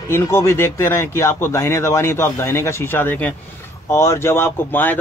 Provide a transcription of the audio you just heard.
इनको भी देखते रहें कि आपको दाहिने दबानी है तो आप दाहिने का शीशा देखें, और जब आपको बाएं।